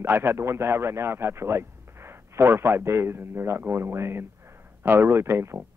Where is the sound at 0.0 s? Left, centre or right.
Right.